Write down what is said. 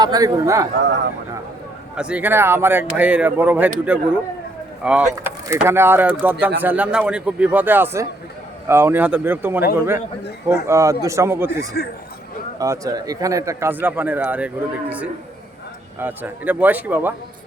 আপনারই গরু না? হ্যাঁ। আচ্ছা, এখানে আমার এক ভাইয়ের, বড় ভাই দুটো গরু। এখানে আর দরদাম চাইলাম না, উনি খুব বিপদে আছে, উনি হয়তো বিরক্ত মনে করবে, খুব দুষ্টামো করতেছে। আচ্ছা, এখানে একটা কাজলা পানের আর এক গরু দেখতেছি। আচ্ছা, এটা বয়স কি বাবা?